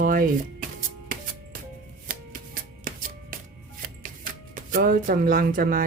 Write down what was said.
ย ก็กำลังจะมา